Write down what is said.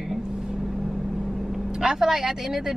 I feel like at the end of the